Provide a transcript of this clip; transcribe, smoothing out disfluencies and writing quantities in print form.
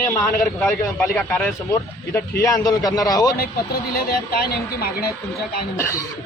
महानगरपालिका कार्यालयासमोर इथं ठिय्या आंदोलन करणार आहोत. आपण एक पत्र दिले, त्यात काय नेमकी मागण्या आहेत तुमच्या, काय नेमकी?